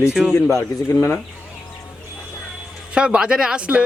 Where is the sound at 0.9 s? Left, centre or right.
Left.